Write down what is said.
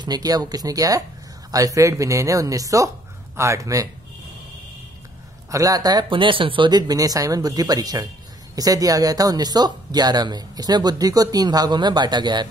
किसने किया, वो किसने किया है? अल्फ्रेड बिने ने 1908 में। अगला आता है पुनः संशोधित बिने साइमन बुद्धि परीक्षण, इसे दिया गया था 1911 में। इसमें बुद्धि को तीन भागों में बांटा गया है।